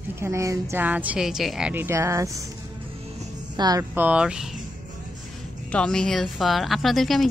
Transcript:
এখানে যা আছে এই যে অ্যাডিডাস, তারপর টমি হিলফার। আপনাদেরকে আমি